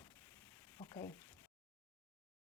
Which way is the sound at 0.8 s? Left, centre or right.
Centre.